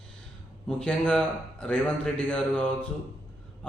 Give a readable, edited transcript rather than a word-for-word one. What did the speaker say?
ముఖ్యంగా రేవంత్ రెడ్డి గారు కావచ్చు,